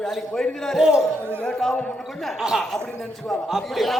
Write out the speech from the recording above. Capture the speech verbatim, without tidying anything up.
வேலைக்கு போயிருக்கிறாரு, கொஞ்சம் லேட்டாகும் முன்ன பண்ண அப்படின்னு நினைச்சுக்குவாங்க. அப்படி.